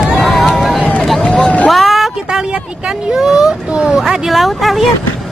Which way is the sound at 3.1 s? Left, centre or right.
Centre.